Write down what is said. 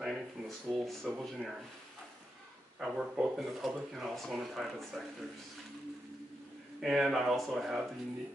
Planning from the School of Civil Engineering. I work both in the public and also in the private sectors. And I also have the unique